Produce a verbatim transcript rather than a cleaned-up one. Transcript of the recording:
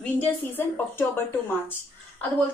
Winter season October to March. അതുപോലെ.